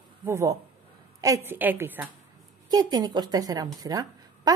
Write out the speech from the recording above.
βουβό. Έτσι έκλεισα και την 24 μου σειρά.